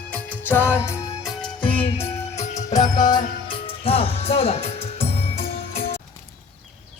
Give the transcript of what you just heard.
4, 3, प्रकार, थांब, सावधान.